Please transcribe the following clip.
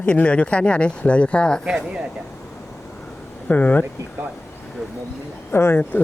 หินเหลืออยู่แค่เนี้ยนี่เหลืออยู่แค่ แค่นี้อาจจะ เออ ไม่กี่ก้อนอยู่มุมนี้แหละ เออ